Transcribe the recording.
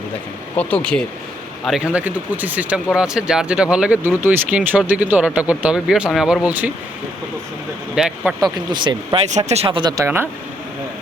দেখেন কত ঘের। আর এখানটা কিন্তু কুচি সিস্টেম করা আছে। যার যেটা ভালো লাগে দ্রুত স্ক্রিনশট দিয়ে কিন্তু অর্ডারটা করতে হবে ভিউয়ার্স। আমি আবার বলছি, ব্যাক পার্টটাও কিন্তু সেম প্রাইস থাকছে 7000 টাকা না?